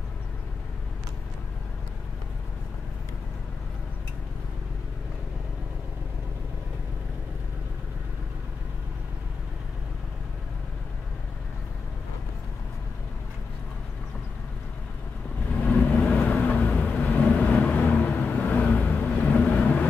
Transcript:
(no speech)